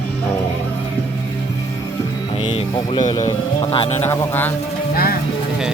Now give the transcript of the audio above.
โอ้ นี่ครกเบลอเลยขอถ่ายหน่อยนะครับพ่อค้า จ้า